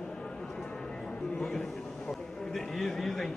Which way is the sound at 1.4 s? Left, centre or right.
Centre.